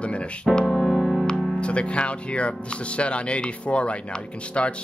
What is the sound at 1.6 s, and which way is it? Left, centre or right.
Speech, left.